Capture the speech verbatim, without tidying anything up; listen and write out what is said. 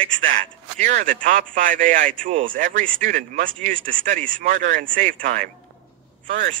Fix that. Here are the top five A I tools every student must use to study smarter and save time. First,